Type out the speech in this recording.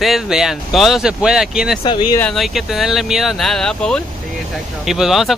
Ustedes vean, todo se puede aquí en esta vida, no hay que tenerle miedo a nada, ¿verdad, Paul? Sí, exacto. Y pues vamos a